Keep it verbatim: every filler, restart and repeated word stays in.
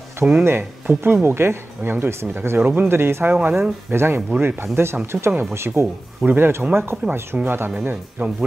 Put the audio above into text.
동네 복불복의 영향도 있습니다. 그래서 여러분들이 사용하는 매장의 물을 반드시 한번 측정해 보시고, 우리 매장이 정말 커피 맛이 중요하다면은 이런 물